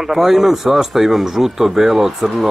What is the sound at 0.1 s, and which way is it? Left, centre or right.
Speech, centre.